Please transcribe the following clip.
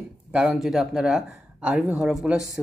কারণ যদি আপনারা আরবি হরফগুলো